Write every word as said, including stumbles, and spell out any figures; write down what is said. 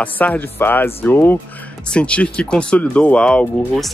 Passar de fase ou sentir que consolidou algo, ou